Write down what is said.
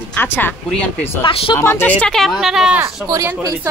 আচ্ছা, Korean face wash 550 টাকায় আপনারা কোরিয়ান ফেস।